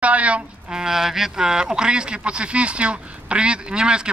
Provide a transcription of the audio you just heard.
Вітаю від українських пацифістів, привіт німецьким.